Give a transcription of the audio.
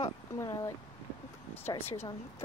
I'm gonna like start a series on.